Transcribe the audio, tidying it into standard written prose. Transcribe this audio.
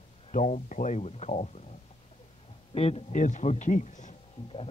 Don't play with coffins. It is for keeps.